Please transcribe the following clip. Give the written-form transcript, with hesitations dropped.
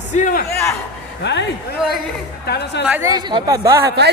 Cima! Vai! Tá nessa Faz aí, vai pra barra, faz.